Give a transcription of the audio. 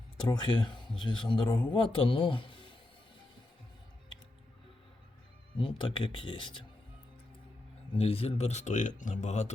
Трохи, звісно, дороговато, но ну, так як є. Нейзильбер стоїть набагато.